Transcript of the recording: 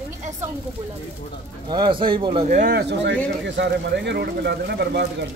ऐसा उनको बोला गया। हाँ, सही बोला गया है, सुसाइड करके सारे मरेंगे, रोड पे ला देना, बर्बाद कर।